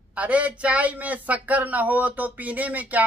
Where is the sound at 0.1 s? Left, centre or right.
Right.